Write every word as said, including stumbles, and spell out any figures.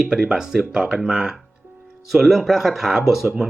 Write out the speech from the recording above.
ปฏิบัติสืบต่อกันมา ส่วนเรื่องพระคาถาบทสวดมนต์